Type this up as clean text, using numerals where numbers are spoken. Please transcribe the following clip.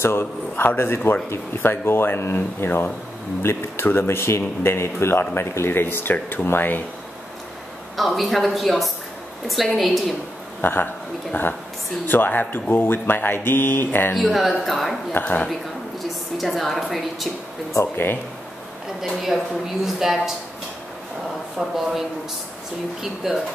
So how does it work? If I go and, you know, blip it through the machine, then it will automatically register to my... Oh, we have a kiosk. It's like an ATM. We can see. So I have to go with my ID and... You have a card, you have an ID card, which has a RFID chip inside. Okay. And then you have to use that for borrowing books. So you keep the